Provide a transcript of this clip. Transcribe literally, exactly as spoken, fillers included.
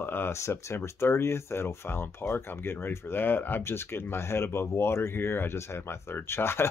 Uh, September thirtieth at O'Fallon Park. I'm getting ready for that. I'm just getting my head above water here. I just had my third child.